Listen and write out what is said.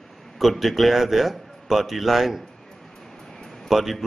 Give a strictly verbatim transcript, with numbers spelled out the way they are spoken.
could declare their party line, party.